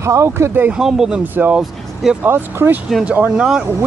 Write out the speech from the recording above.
How could they humble themselves if us Christians are not